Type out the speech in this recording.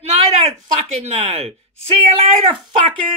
I don't fucking know. See you later, fuckers!